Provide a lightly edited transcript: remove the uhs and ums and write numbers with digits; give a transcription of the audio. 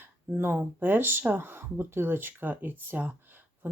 Но перша бутилочка і ця.